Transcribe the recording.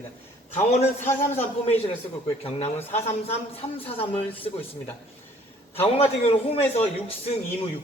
강원은 4-3-3 포메이션을 쓰고 있고요. 경남은 4-3-3, 3-4-3을 쓰고 있습니다. 강원 같은 경우는 홈에서 6승 2무.